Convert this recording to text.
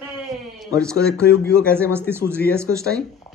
और इसको देखो योगी को कैसे मस्ती सूझ रही है इसको इस टाइम।